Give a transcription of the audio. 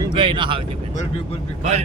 ઊંઘાઈ ના આવે. બરડી બરડી.